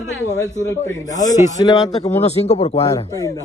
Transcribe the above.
Como va el sur el peinado. Sí, sí levanta como unos 5 por cuadra.